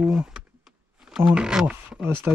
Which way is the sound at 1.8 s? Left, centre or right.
Right.